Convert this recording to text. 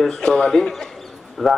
చేసుకోవాలి.